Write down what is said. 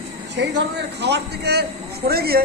সেই ধরনের খাবার থেকে সরে গিয়ে।